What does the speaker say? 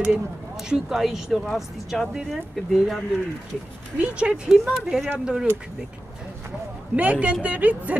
Շուկա իջնող աստիճանները կվերանորոգեք։ Մինչև հիմա վերանորոգում եք։ Մենք այնտեղից։